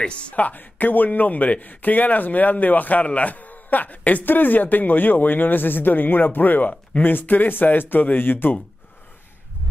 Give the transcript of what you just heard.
Ja, qué buen nombre, qué ganas me dan de bajarla. Estrés ya tengo yo, güey, no necesito ninguna prueba. Me estresa esto de YouTube.